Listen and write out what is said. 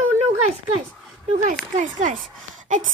No, guys, guys. No, guys, guys, guys. It's